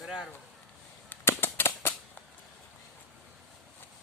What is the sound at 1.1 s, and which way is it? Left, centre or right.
Cap gun, left.